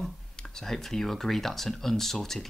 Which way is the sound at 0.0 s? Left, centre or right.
Centre.